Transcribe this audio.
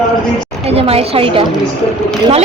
এই যে মায়ের শাড়িটা ভালো।